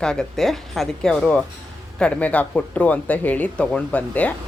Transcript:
ಆಗುತ್ತೆ. ಅದಕ್ಕೆ ಅವರು ಕಡಿಮೆಗೆ ಹಾಕ್ಕೊಟ್ರು ಅಂತ ಹೇಳಿ ತೊಗೊಂಡು ಬಂದೆ.